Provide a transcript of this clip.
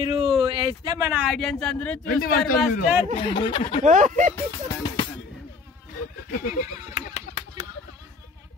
మీరు వేస్తే మన ఆడియన్స్ అందరూ చూస్తారు మాస్టర్.